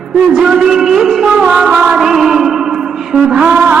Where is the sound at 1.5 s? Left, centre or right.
Right.